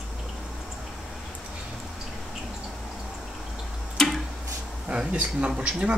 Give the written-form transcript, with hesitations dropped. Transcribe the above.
Если нам больше не надо.